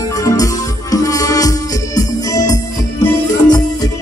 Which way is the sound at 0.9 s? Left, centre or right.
Centre.